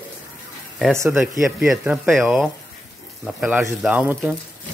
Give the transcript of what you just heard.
Essa daqui é Pietrain PO, na pelagem Dálmata.